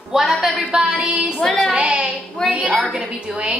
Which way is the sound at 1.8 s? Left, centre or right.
Right.